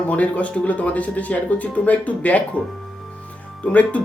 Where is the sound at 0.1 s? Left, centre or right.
Left.